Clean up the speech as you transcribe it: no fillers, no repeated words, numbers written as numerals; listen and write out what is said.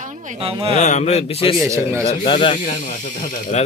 र हाम्रो विशेष दादा।